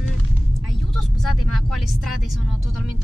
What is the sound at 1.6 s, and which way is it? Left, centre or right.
Speech, centre.